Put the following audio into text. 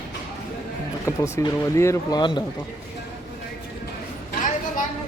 അതൊക്കെ പ്രൊസീജിയർ. വലിയൊരു പ്ലാന്റാണ് കേട്ടോ.